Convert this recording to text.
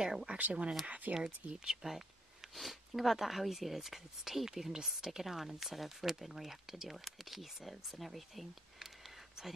They're actually 1.5 yards each, but think about that, how easy it is, because it's tape. You can just stick it on instead of ribbon where you have to deal with adhesives and everything. So I